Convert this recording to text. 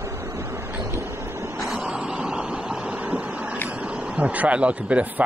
I track like a bit of